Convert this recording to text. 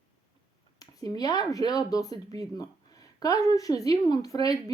Сім'я жила досить бідно. Кажуть, що Зігмунд Фрейд.